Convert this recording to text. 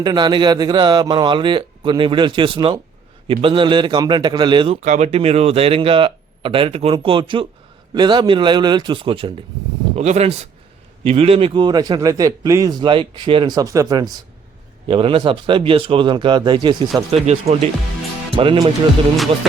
అంటే నాన్నగారి దగ్గర మనం ఆల్రెడీ కొన్ని వీడియోలు చేస్తున్నాం, ఇబ్బంది లేదని కంప్లైంట్ ఎక్కడ లేదు. కాబట్టి మీరు ధైర్యంగా డైరెక్ట్ కొనుక్కోవచ్చు, లేదా మీరు లైవ్లో వెళ్ళి చూసుకోవచ్చు అండి. ఓకే ఫ్రెండ్స్, ఈ వీడియో మీకు నచ్చినట్లయితే please like, share and subscribe friends. ఎవరైనా సబ్స్క్రైబ్ చేసుకోవద్దు కనుక దయచేసి సబ్స్క్రైబ్ చేసుకోండి. మరిన్ని మంచి వీడియోలతో మీ ముందుకు వస్తాను.